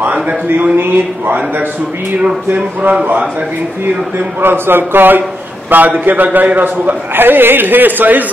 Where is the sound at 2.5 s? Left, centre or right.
Right.